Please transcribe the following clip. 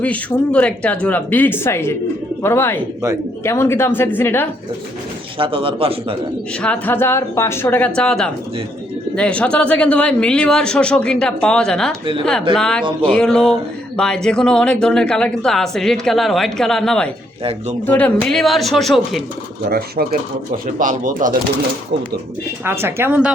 খুবই সুন্দর একটা জোড়া, বিগ সাইজের। বড় ভাই, ভাই। কেমন কি দাম চাইতেছেন এটা? 7500 টাকা। 7500 টাকা চাওয়া দাম। জি। সচরাচর কিন্তু ভাই মিলিবার শোষকিনটা পাওয়া যায় না। হ্যাঁ, ব্ল্যাক, কম পাওয়া যায়। ইয়েলো বা যে কোনো অনেক ধরনের কালার কিন্তু আছে, red colour, white colour না ভাই? একদম। কিন্তু এটা মিলিবার শোষকিন। যারা শখের বসে পালবো তাদের জন্য কবুতরগুলি। আচ্ছা, কেমন দাম?